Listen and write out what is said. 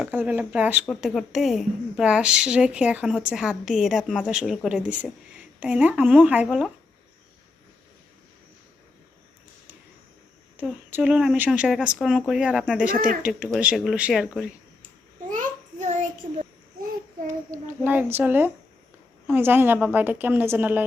সকালবেলা ব্রাশ করতে করতে ব্রাশ রেখে এখন হচ্ছে হাত দিয়ে দাঁত মাজা শুরু করে দিছে, তাই না আম্মু? হাই বলো। তো চলুন আমি সংসারের কাজকর্ম করি আর আপনাদের সাথে একটু একটু করে সেগুলো শেয়ার করি। লাইট জ্বলে, আমি জানি না বাবা এটা কেমনে যেন লাইট।